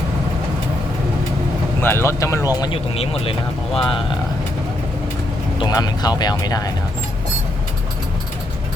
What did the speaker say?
เหมือนรถจะมารวมกันอยู่ตรงนี้หมดเลยนะครับ เพราะว่า ตรงนั้นมันเข้าไปเอาไม่ได้นะครับ